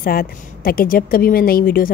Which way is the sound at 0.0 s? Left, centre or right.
Left.